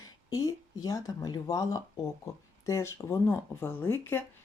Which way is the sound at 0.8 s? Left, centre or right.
Centre.